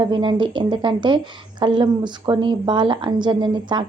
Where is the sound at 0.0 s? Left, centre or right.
Right.